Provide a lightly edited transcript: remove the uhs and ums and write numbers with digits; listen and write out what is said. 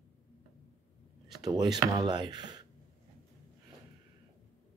It's to waste my life.